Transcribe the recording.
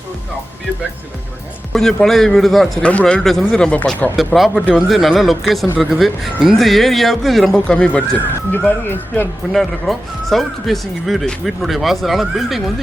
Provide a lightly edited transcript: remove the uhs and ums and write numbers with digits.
அப்படியே பேக் சைடில் இருக்கிறாங்க. கொஞ்சம் பழைய வீடு தான். சரி, ரொம்ப ரயில்வே ஸ்டேஷன் ரொம்ப பக்கம். இந்த ப்ராப்பர்ட்டி வந்து நல்ல லொக்கேஷன் இருக்குது. இந்த ஏரியாவுக்கு இது ரொம்ப கம்மி பட்ஜெட். இங்கே பாருங்க, எஸ்பிஆருக்கு பின்னாடி இருக்கிறோம். சவுத் ஃபேசிங் வீடு, வீட்டினுடைய வாசல். ஆனால் பில்டிங் வந்து